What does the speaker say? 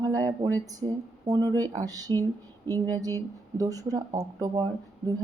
মহালয়া পড়েছে 15ই আশ্বিন, ইংরাজির 2রা অক্টোবর।